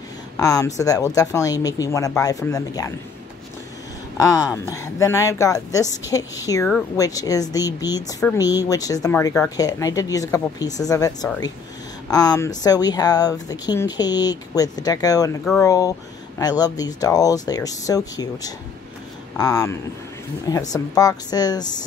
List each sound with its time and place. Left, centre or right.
0.4 s speech: centre
4.2 s speech: centre